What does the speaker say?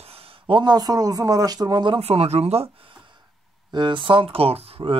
Ondan sonra uzun araştırmalarım sonucunda Soundcore.